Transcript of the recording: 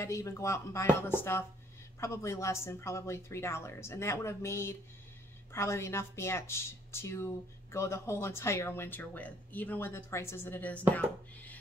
To even go out and buy all this stuff, probably less than probably $3. And that would have made probably enough batch to go the whole entire winter with, even with the prices that it is now.